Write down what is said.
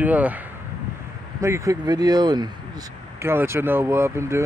Make a quick video and just kind of let you know what I've been doing.